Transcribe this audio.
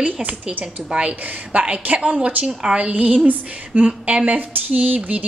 Hesitant to buy it, but I kept on watching Arlene's MFT video.